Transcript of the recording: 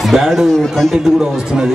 Bad content కూడా వస్తున్నది.